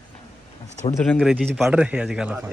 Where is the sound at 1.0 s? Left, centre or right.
Centre.